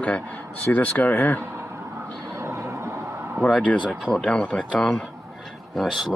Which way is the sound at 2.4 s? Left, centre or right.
Right.